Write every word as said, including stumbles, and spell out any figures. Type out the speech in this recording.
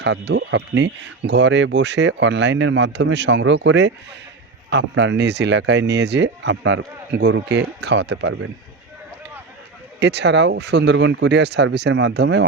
খাদ্য আপনি ঘরে বসে অনলাইনের মাধ্যমে সংগ্রহ করে আপনার নিজ এলাকায় নিয়ে যেয়ে আপনার গরুকে খাওয়াতে পারবেন। এছাড়াও সুন্দরবন কুরিয়ার সার্ভিসের মাধ্যমে।